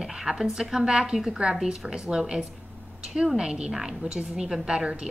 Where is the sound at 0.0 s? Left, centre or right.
Centre.